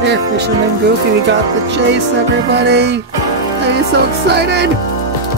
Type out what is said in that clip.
Here, Fisherman Goofy, we got the chase, everybody. I'm so excited!